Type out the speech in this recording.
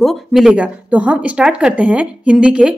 को मिलेगा। तो हम स्टार्ट करते हैं हिंदी के।